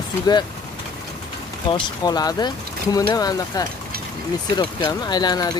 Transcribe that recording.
Suvga toshi qoladi. Qumini mana bunaqa misirovkami aylanadi.